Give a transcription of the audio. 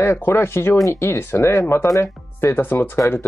これは非常にいいですよね。またね、ステータスも使えると。